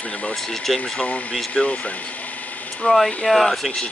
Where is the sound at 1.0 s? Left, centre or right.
Left.